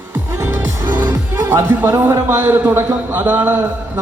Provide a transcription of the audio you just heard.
അതിമനോഹരമായ ഒരു തുടക്കം, അതാണ്.